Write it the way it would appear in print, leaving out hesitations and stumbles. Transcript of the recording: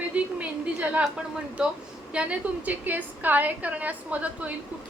आयुर्वेदिक मेहंदी ज्याला आपण म्हणतो, याने तुमचे केस काळे करण्यास मदत होईल.